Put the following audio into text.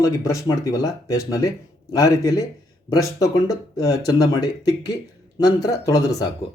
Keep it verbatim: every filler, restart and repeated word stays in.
ಆಗಿ ಬ್ರಷ್ ಮಾಡ್ತೀವಲ್ಲ ಪೇಸ್ಟ್ನಲ್ಲಿ, ಆ ರೀತಿಯಲ್ಲಿ ಬ್ರಷ್ ತಗೊಂಡು ಚಂದ ಮಾಡಿ ತಿಕ್ಕಿ ನಂತರ ತೊಳೆದ್ರೆ ಸಾಕು.